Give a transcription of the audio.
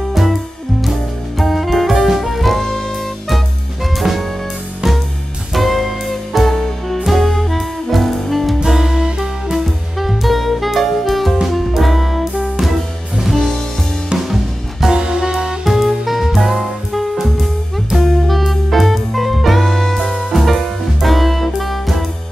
(no speech)